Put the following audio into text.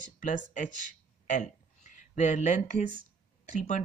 plus HL. Their length is 3.